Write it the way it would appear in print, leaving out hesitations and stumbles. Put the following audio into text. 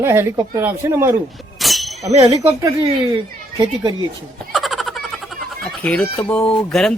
Helicopter આવશે ને અમારું, અમે હેલિકોપ્ટરથી ખેતી કરીએ છીએ. આ ખેડૂત તો બહુ ગરમ.